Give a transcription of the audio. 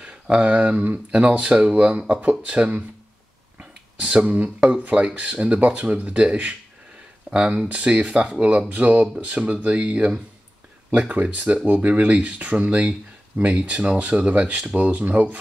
And also I put some oat flakes in the bottom of the dish and see if that will absorb some of the liquids that will be released from the meat and also the vegetables, and hopefully.